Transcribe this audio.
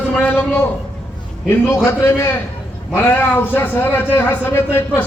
म्हणायला लागलो, हिंदू खतरे में. मला या औसा शहराच्या ह्या सभेत एक प्रश्न.